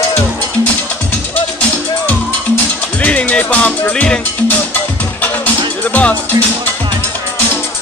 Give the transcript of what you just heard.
You're leading, Napalm. You're leading. You're the boss.